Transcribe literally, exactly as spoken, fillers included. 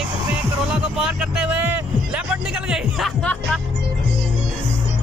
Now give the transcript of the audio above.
देख सकते हैं कोरोला को पार करते हुए लेपर्ड निकल गई।